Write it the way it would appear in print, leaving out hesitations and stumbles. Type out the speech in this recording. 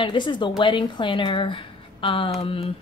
This is the wedding planner.